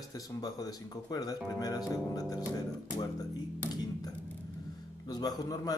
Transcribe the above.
Este es un bajo de 5 cuerdas, primera, segunda, tercera, cuarta y quinta. Los bajos normales.